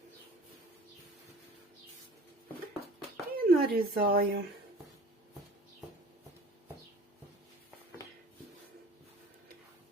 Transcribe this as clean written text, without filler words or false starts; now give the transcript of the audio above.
І нарізаю.